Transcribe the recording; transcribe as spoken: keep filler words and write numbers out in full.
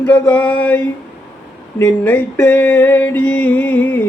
நின்னை தேடி.